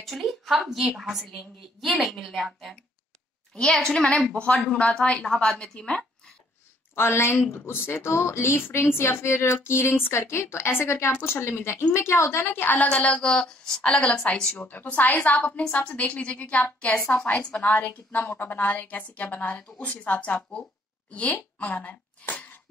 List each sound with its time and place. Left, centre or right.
0.0 s a woman's voice: centre
7.0 s a woman's voice: left
12.7 s a woman's voice: left
13.3 s a woman's voice: centre
14.5 s a woman's voice: left
18.2 s a woman's voice: left
18.5 s a woman's voice: left